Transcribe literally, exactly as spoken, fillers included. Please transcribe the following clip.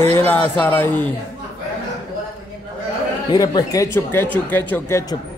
La Sara ahí. Mire pues ketchup, ketchup, ketchup, ketchup.